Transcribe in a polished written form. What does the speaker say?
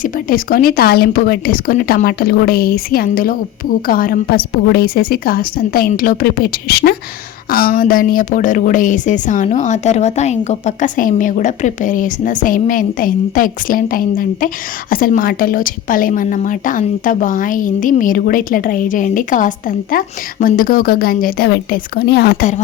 పట్టేసుకొని తాలింపు పెట్టేసుకొని టమాటాలు కూడా వేసి అందులో ఉప్పు, కారం, పసుపు కూడా వేసేసి కాస్తంత ఇంట్లో ప్రిపేర్ చేసిన ధనియా పౌడర్ కూడా వేసేసాను. ఆ తర్వాత ఇంకో పక్క సేమియా కూడా ప్రిపేర్ చేసిన. సేమియా ఎంత ఎంత ఎక్సలెంట్ అయిందంటే అసలు మాటల్లో చెప్పలేమన్నమాట, అంత బాగా అయింది. మీరు కూడా ఇట్లా ట్రై చేయండి. కాస్తంత ముందుగా ఒక గంజి అయితే పెట్టేసుకొని ఆ తర్వాత.